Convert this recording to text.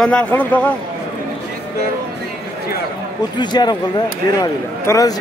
Narxini tog'a? 33,5 qildi, bermadinglar. Tarozi.